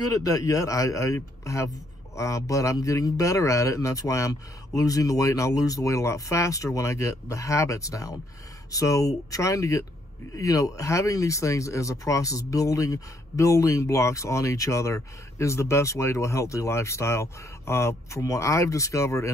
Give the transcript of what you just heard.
Good at that yet. I have, but I'm getting better at it, and that's why I'm losing the weight, and I'll lose the weight a lot faster when I get the habits down. So trying to get, you know, having these things as a process, building blocks on each other is the best way to a healthy lifestyle, from what I've discovered.